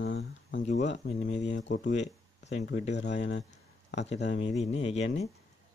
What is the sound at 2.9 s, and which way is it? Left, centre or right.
Speech, left.